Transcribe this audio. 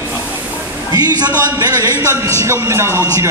인사도 안 내가 예의도 안 지가 문제 나가고 지랄.